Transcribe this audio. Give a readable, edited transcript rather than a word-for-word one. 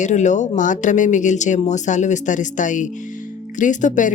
పేరులో మాత్రమే మిగిల్చే మోసాలు విస్తరిస్తాయి. క్రీస్తు.